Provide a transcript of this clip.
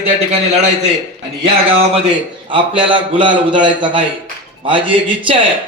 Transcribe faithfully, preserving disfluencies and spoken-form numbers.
त्या ठिकाणी लढायचे आणि या गावामध्ये आपल्याला गुलाल उधळायचा नाही. माझी एक इच्छा आहे.